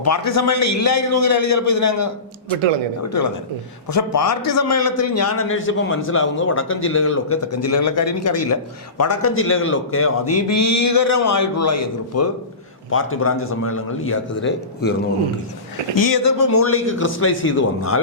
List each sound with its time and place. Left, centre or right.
0.0 s a man's voice: left
16.0 s speech: left
16.5 s a man's voice: left